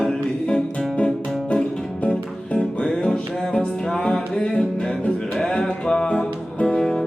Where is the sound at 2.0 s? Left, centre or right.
Left.